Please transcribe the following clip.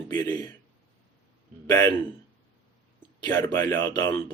Biri. Ben Kerbela'dan.